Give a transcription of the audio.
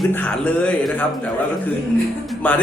พื้นฐานเลยนะครับ แต่ว่าก็คือ มา